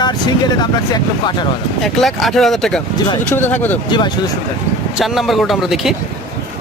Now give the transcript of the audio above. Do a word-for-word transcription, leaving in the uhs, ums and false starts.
আর সিঙ্গেলের দাম রাখছি এক লক্ষ আঠারো হাজার। এক লাখ আঠারো হাজার টাকা। জি ভাই। সুযোগ সুবিধা থাকবে তো? জি ভাই, সুযোগ সুবিধা। চার নাম্বার গরুটা আমরা দেখি।